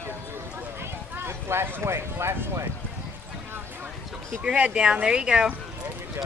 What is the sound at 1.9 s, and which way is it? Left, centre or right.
Speech, right.